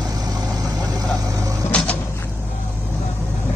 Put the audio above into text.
(no speech)